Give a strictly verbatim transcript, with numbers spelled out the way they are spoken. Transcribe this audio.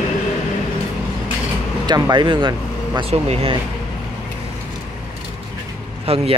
một trăm bảy mươi nghìn, mã số mười hai. Thân dài.